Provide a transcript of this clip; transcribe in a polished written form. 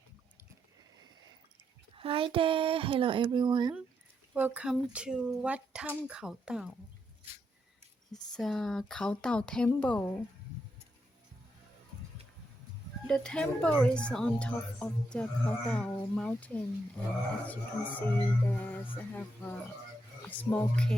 Hi there, hello everyone. Welcome to Wat Tham Khao Tao. It's a Khao Tao Temple. The temple is on top of the Khao Tao mountain, and as you can see, there's have a small cave.